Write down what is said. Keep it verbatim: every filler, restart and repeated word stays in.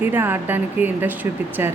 ఆడడానికి ఇంట్రెస్ట్ చూపించారు.